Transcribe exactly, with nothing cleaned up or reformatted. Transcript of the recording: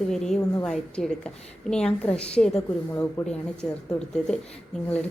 വരെ ഒന്ന് വഴറ്റിയെടുക്കുക. പിന്നെ ഞാൻ ക്രഷ് ചെയ്ത കുരുമുളക് പൊടിയാണ് ചേർത്ത് കൊടുത്തത്. നിങ്ങളുടെ.